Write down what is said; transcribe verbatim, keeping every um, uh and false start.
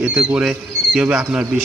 এতে করে কী হবে, আপনার।